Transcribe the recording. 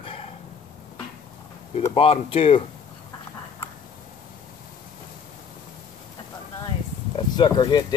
Through the bottom too. Oh, nice. That sucker hit.